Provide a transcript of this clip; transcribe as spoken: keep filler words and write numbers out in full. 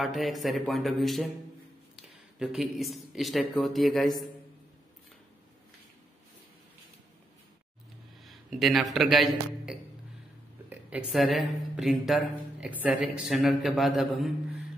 है x ray point of view से, जो कि इस इस टाइप की होती है guys. Then after guys x-ray printer, x-ray extender के बाद अब हम।